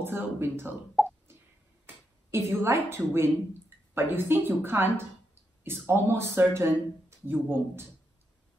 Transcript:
Walter Wintle. If you like to win, but you think you can't, it's almost certain you won't.